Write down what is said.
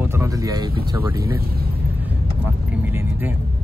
बोतलों तो लिया ये पीछे बड़ी ने, बाकी मिले नहीं थे।